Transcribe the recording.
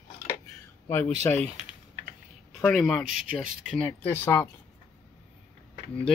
Like we say, pretty much just connect this up and